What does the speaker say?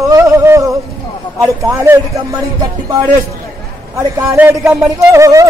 ఆడి కాలేటి కమ్మని కట్టి పాడేసి, ఆడి కాలేటి కమ్మని.